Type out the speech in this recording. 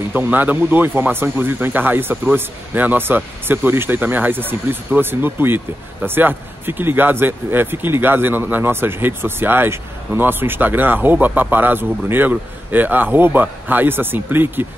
Então nada mudou, informação inclusive também que a Raíssa trouxe, né, a nossa setorista aí também, a Raíssa Simplício, trouxe no Twitter, tá certo? Fiquem ligados aí nas nossas redes sociais, no nosso Instagram, @paparazzo Rubro Negro, @Raíssa Simplic.